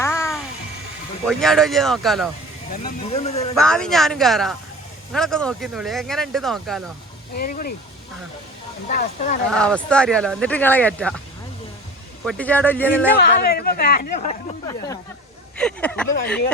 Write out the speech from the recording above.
പൊഞ്ഞാടോ ഇല്ലേ നോക്കാലോ. ഭാവി ഞാനും കേറാ. നിങ്ങളൊക്കെ നോക്കിന്നോളി, എങ്ങനെ ഉണ്ട് നോക്കാലോ. ആ അവസ്ഥ അറിയാലോ. എന്നിട്ട് നിങ്ങളെ കേറ്റാ. പൊട്ടിച്ചാടോ ഇല്ലേ?